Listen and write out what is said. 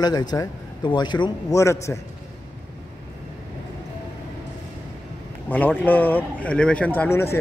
जायचं आहे तर वॉशरूम वरच आहे. मला वाटलं एलिव्हेशन चालू नसेल.